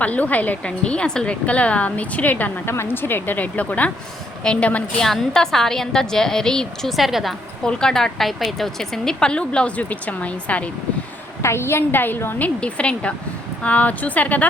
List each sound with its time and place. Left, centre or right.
0.0 s a woman's voice: left
2.6 s a woman's voice: left
4.9 s a woman's voice: centre
7.6 s a woman's voice: centre
11.4 s a woman's voice: left
12.4 s a woman's voice: centre